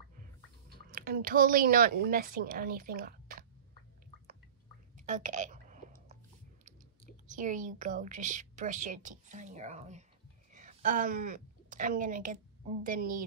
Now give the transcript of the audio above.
I'm totally not messing anything up. Okay. Here you go. Just brush your teeth on your own. I'm gonna get the needle.